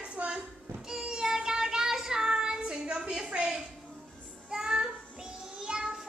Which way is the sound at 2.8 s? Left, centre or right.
Right.